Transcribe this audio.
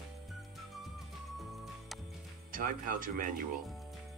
Type how to manual.